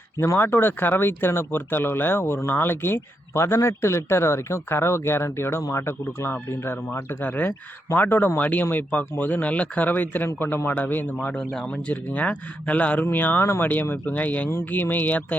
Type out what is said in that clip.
இந்த மாட்டோட கறவை திறனை பொறுத்தளவில் ஒரு நாளைக்கு 18 லிட்டர் வரைக்கும் கறவை கேரண்டியோட மாட்டை கொடுக்கலாம் அப்படின்றாரு மாட்டுக்காரு. மாட்டோட மடியமைப்பு பார்க்கும்போது நல்ல கறவை திறன் கொண்ட மாடாகவே இந்த மாடு வந்து அமைஞ்சிருக்குங்க. நல்ல அருமையான மடியமைப்புங்க. எங்கேயுமே ஏற்ற